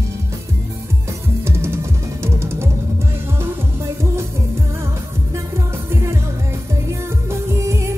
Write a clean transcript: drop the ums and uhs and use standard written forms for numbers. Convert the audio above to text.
ไม่เขาต้องไปทุกเขตทางนักรบที่เราแห่งสยามเมืองยิ้ม